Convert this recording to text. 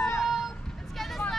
Let's get this.